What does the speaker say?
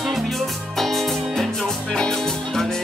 Subió, el chofer vio sus cadenas.